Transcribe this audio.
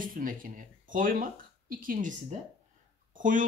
Üstündekini koymak, ikincisi de koyu.